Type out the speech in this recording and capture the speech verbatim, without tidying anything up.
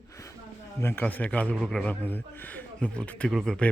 இதுதான் காசு காசு கொடுக்குற இடம் இது. இந்த சுற்றி கொடுக்குற.